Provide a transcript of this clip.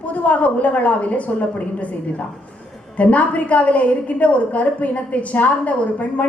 பொதுவாக உலகளாவிலே சொல்லப்படுகின்ற செய்திதான். தென்னாப்பிரிக்காவிலே இருக்கின்ற ஒரு கருப்பு இனத்தை சார்ந்த ஒரு பெண்மணி.